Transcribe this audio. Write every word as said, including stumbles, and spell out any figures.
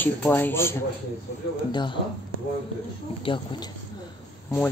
Щипайся. Да. Так вот.